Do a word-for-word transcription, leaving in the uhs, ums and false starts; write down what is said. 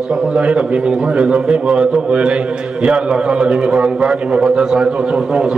अस्तगफिरुल्लाह रब्बी मिन कुल्li ज़ंबि व अतूबु इलैहि। या अल्लाह ताला जो भी कुरान पाक की मुक़द्दस आयतों सूरतों।